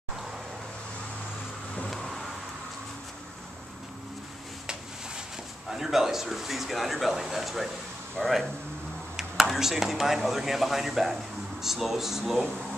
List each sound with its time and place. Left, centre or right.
1.9 s vehicle: centre
5.7 s a man's voice: centre